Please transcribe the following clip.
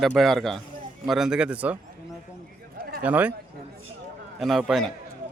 76కా? మరి ఎంతకైతే సార్? 80 పైన.